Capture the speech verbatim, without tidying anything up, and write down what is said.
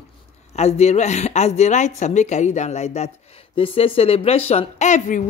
As they as the writer make I read am like that, they say celebration everywhere.